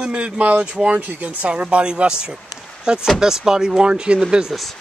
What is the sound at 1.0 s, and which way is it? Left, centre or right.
Speech, right.